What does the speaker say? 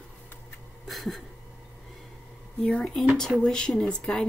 Your intuition is guiding.